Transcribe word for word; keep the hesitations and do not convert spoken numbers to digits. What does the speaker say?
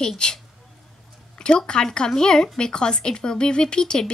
two can't come here because it will be repeated.